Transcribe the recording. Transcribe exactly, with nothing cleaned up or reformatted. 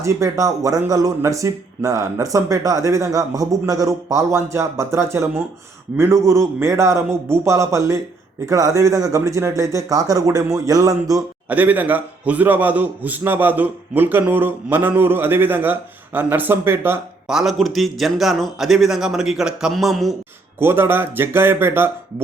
కాజీపేట, వరంగల్, నర్సీ నర్సంపేట, అదేవిధంగా మహబూబ్ నగరు, పాల్వంచ, భద్రాచలము, మిణుగురు, మేడారము, భూపాలపల్లి, ఇక్కడ అదేవిధంగా గమనించినట్లయితే కాకరగూడెము, ఎల్లందు, అదేవిధంగా హుజురాబాదు, హుస్నాబాదు, ముల్కనూరు, మన్ననూరు, అదేవిధంగా నర్సంపేట, పాలకుర్తి, జన్గాను, అదేవిధంగా మనకి ఇక్కడ ఖమ్మము, కోదాడ, జగ్గయ్యపేట.